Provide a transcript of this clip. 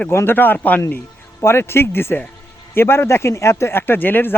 গন্ধটা আর পাননি, পরে ঠিক দিছে। এবারও দেখেন এত একটা জেলের।